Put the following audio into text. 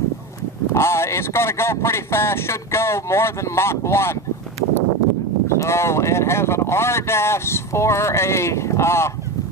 It's going to go pretty fast, should go more than Mach 1. So it has an RDAS for a